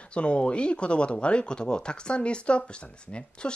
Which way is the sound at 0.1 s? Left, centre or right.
Left.